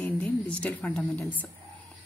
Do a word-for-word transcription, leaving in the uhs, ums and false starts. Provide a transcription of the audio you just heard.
Digital fundamentals.